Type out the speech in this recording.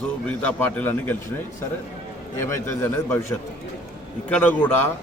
మిగతా పార్టీలన్నీ గెలిచినాయి. సరే, ఏమవుతుంది అనేది భవిష్యత్తు. ఇక్కడ కూడా.